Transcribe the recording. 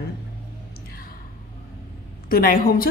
Từ này hôm trước.